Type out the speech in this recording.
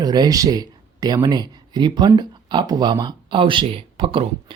રહેશે તેમને રિફંડ આપવામાં આવશે. ફકરો.